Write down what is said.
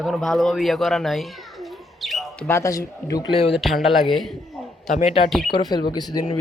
এখনো ভালোভাবে ইয়ে করা নাই, তো বাতাস ঢুকলে ওদের ঠান্ডা লাগে। তো আমি এটা ঠিক করে ফেলবো কিছুদিনের।